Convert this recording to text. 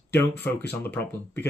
Don't focus on the problem, because